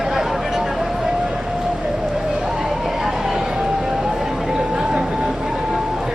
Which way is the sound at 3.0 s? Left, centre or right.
Centre.